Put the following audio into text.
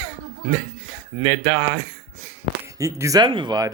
Ne? Neden? Güzel mi bari?